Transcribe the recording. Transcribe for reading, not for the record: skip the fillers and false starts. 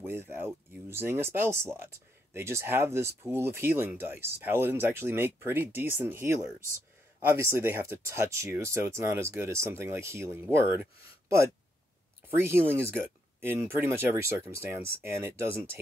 Without using a spell slot. They just have this pool of healing dice. Paladins actually make pretty decent healers. Obviously, they have to touch you, so it's not as good as something like Healing Word, but free healing is good in pretty much every circumstance, and it doesn't take